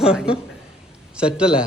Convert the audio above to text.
സെറ്റല്ലേ?